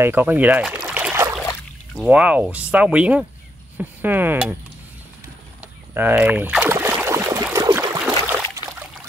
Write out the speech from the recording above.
Đây có cái gì đây? Wow, sao biển. Đây.